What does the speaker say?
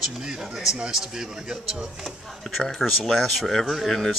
You need it. It's nice to be able to get to it. The trackers last forever, and it's